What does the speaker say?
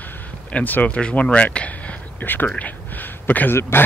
And so if there's one wreck, you're screwed because it